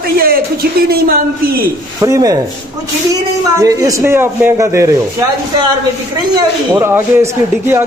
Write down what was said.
ये कुछ भी नहीं मांगती, फ्री में है। कुछ भी नहीं मांगती। ये इसलिए आप महंगा दे रहे हो। 40,000 में बिक रही है अभी। और आगे इसकी डिग्गी।